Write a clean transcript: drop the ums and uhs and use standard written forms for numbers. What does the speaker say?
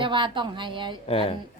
แต่ว่าต้องให้ เออ อัน